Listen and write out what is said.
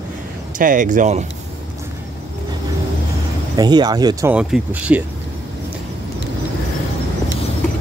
Tags on him. And he out here towing people's shit.